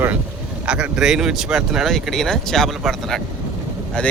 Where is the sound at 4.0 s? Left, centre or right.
Centre.